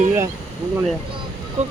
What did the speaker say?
Kuv